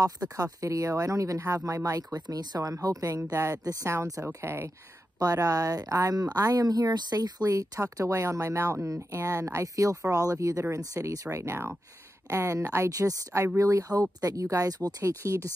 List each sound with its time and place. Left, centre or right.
0.0 s speech: right
2.1 s speech: right
5.2 s speech: right
11.3 s speech: right
12.9 s speech: right